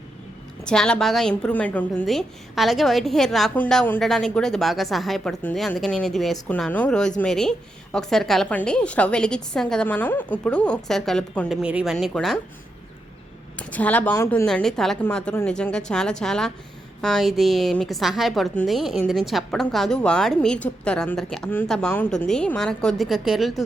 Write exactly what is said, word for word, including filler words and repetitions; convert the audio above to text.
చాలా బాగా ఇంప్రూవ్మెంట్ ఉంటుంది. అలాగే వైట్ హెయిర్ రాకుండా ఉండడానికి కూడా ఇది బాగా సహాయపడుతుంది. అందుకే నేను ఇది వేసుకున్నాను. రోజ్మేరీ ఒకసారి కలపండి. స్టవ్ వెలిగించేసాం కదా మనం, ఇప్పుడు ఒకసారి కలుపుకోండి మీరు. ఇవన్నీ కూడా చాలా బాగుంటుందండి తలకి మాత్రం నిజంగా చాలా చాలా ఇది మీకు సహాయపడుతుంది. ఇది నేను చెప్పడం కాదు, వాడి మీరు చెప్తారు అందరికీ, అంత బాగుంటుంది. మనకు కొద్దిగా కెరలుతుంది.